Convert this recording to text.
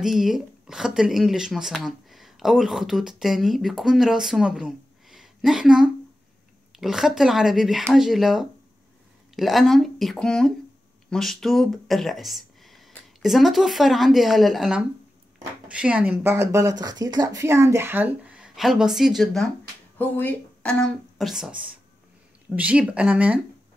الخط ال English مثلا أو الخطوط التانية بيكون راسه مبروم. نحن بالخط العربي بحاجة للقلم يكون مشطوب الرأس. إذا ما توفر عندي هذا القلم، شو يعني بعد بلا تخطيط؟ لا، في عندي حل، حل بسيط جدا، هو قلم رصاص. بجيب قلمين.